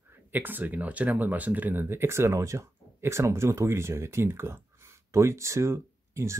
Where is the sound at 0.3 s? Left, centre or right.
Right.